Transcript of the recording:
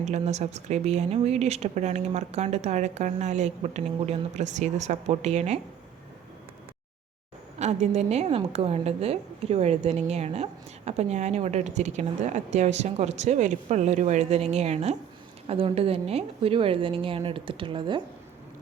ഒന്ന് സബ്സ്ക്രൈബ് ചെയ്യാനും വീഡിയോ ഇഷ്ടപ്പെടുകയാണെങ്കിൽ മറക്കാണ്ട് താഴെ കാണുന്ന ആ ലൈക്ക് ബട്ടണും കൂടി ഒന്ന് പ്രസ് ചെയ്ത് സപ്പോർട്ട് ചെയ്യണേ. ആദ്യം തന്നെ നമുക്ക് വേണ്ടത് ഒരു വഴുതനങ്ങയാണ്. അപ്പോൾ ഞാനിവിടെ എടുത്തിരിക്കുന്നത് അത്യാവശ്യം കുറച്ച് വലിപ്പമുള്ളൊരു വഴുതനങ്ങയാണ്. അതുകൊണ്ട് തന്നെ ഒരു വഴുതനങ്ങയാണ് എടുത്തിട്ടുള്ളത്.